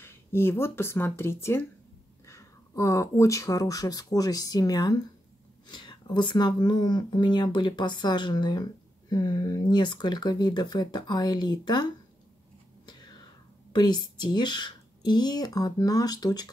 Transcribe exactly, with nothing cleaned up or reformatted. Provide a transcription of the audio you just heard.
И вот посмотрите, очень хорошая всхожесть семян. В основном у меня были посажены несколько видов. Это Аэлита, Престиж и одна штучка.